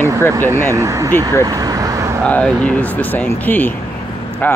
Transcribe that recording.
Encrypt and decrypt use the same key.